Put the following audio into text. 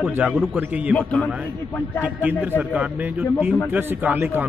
को जागरूक करके ये बताना है कि केंद्र सरकार ने जो 3 कृषि काले कानून।